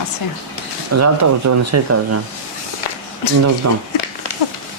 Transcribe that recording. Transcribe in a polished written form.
Za to chu na sei ta chu. Dong tong.